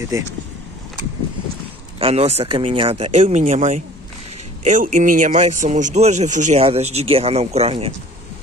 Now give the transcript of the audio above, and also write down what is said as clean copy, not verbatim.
A nossa caminhada. Eu e minha mãe somos duas refugiadas de guerra na Ucrânia.